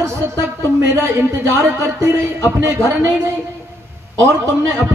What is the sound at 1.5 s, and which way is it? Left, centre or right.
A woman's voice, right.